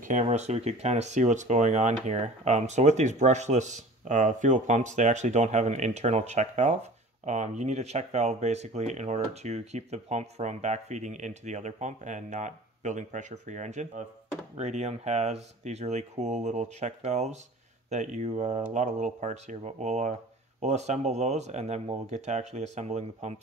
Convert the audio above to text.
Camera so we could kind of see what's going on here. So with these brushless fuel pumps, they actually don't have an internal check valve. You need a check valve basically in order to keep the pump from backfeeding into the other pump and not building pressure for your engine. Radium has these really cool little check valves that you, a lot of little parts here, but we'll assemble those and then we'll get to actually assembling the pumps.